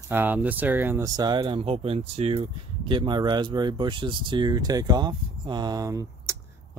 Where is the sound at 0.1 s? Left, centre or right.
Centre.